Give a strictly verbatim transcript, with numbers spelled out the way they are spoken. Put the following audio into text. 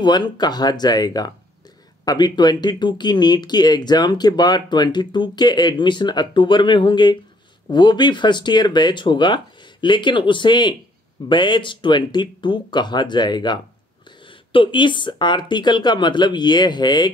One कहा जाएगा। अभी बाईस की नीट की एग्जाम के बाद बाईस के एडमिशन अक्टूबर में होंगे, वो भी first year batch होगा, लेकिन उसे बैच बाईस कहा जाएगा। तो इस आर्टिकल का मतलब यह है।